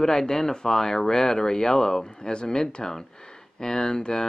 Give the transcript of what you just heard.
Would identify a red or a yellow as a midtone. And